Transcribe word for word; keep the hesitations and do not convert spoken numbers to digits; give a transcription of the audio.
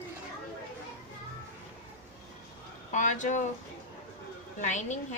और जो लाइनिंग है।